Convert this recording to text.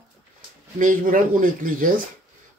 Mecburen un ekleyeceğiz.